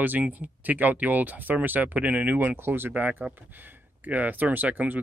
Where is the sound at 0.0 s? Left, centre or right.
Right.